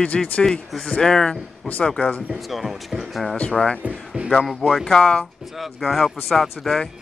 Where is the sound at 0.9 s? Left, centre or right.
Centre.